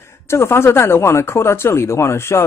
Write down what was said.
这个发射弹的话呢，扣到这里的话呢，需要。